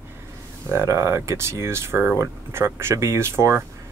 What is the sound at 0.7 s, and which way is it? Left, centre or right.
Speech, right.